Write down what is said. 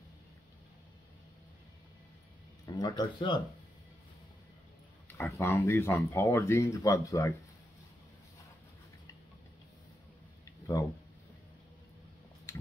And like I said, I found these on Paula Deen's website. So,